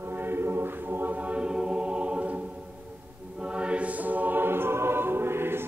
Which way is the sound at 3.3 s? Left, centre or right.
Right.